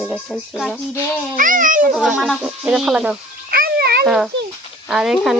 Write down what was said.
দেখেন চুলা, এটা ফালা দাও। হ্যাঁ, আর এখানে।